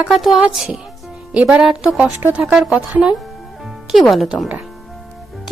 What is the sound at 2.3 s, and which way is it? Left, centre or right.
Speech, right.